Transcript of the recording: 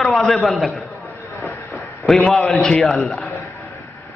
دروازه بنده کړه. وی ما ویل چې یا الله.